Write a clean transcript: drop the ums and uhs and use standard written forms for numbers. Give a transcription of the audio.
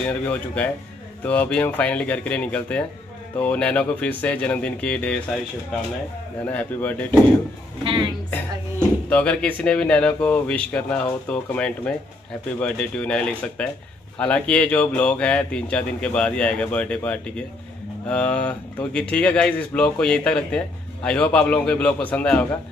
Dinner भी हो चुका है, तो अभी हम फाइनली घर के लिए निकलते हैं। तो नैना को फिर से जन्मदिन की ढेर सारी शुभकामनाएं। Naina, happy birthday to you. Thanks again. तो अगर किसी ने भी नैना को विश करना हो तो कमेंट में happy birthday to you Naina लिख सकता है। हालांकि ये जो ब्लॉग है 3-4 दिन के बाद ही आएगा बर्थडे पार्टी के। तो ठीक है गाइज, इस ब्लॉग को यहीं तक रखते हैं। I hope आप लोगों को ये ब्लॉग पसंद आया होगा।